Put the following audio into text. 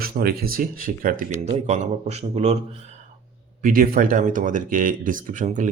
প্রশ্ন রেখেছি শিক্ষার্থীবৃন্দ। এই ক নম্বর প্রশ্নগুলোর পিডিএফ ফাইলটা আমি তোমাদেরকে ডিসক্রিপশন।